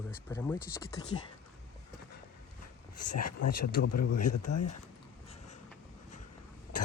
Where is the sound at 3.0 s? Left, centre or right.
Left.